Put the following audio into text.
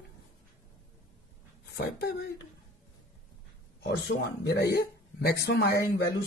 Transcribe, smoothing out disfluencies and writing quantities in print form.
5 pi by 2 और so on. मेरा ये मैक्सिमम आया इन वैल्यूज।